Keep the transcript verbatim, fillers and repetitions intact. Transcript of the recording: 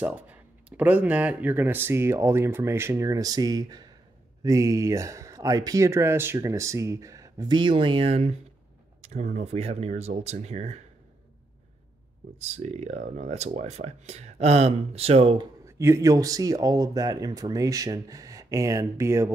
But other than that, you're gonna see all the information. You're gonna see the I P address. You're gonna see V LAN. I don't know if we have any results in here. Let's see. Oh, no, that's a Wi-Fi. Um, so you, you'll see all of that information and be able